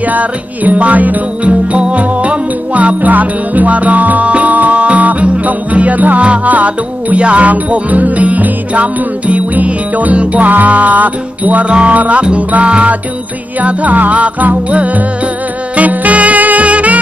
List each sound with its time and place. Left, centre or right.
0.0 s music: right
1.4 s music: right
7.2 s music: right
12.2 s music: right
13.6 s music: right